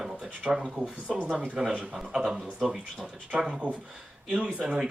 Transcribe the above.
Noteć Czarnków. Są z nami trenerzy pan Adam Drozdowicz, Noteć Czarnków i Luis Enrique.